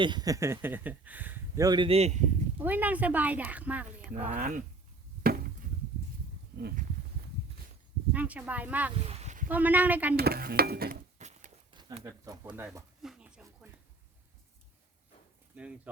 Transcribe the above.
โยกดี โอ้ยนั่งสบายดากมากเลยอะพ่อ ๆนาน นั่งสบายมากเลยอะพ่อมานั่งด้วยกันดิ นั่งกันสองคนได้ปะ นี่ไงสองคน หนึ่งส